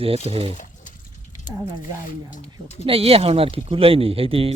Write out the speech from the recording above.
যেহেতু হে। না ইয়ে হন আর কি কুলাই নেই সেইদিন।